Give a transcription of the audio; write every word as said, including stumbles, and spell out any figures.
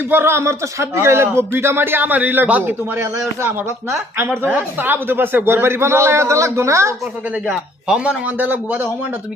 বড়, আমার তো সাত বিঘাই লাগবো, বিটা মাটি আমারই লাগবো। বাপ কি তোমার এলাই আছে? আমার বাপ না? আমার তো অত তো আবুতে পাশে ঘর বাড়ি বানালে এত লাগতো না। করছো গেলে গিয়া সমান সমান দিলে বাদে সমানটা তুমি।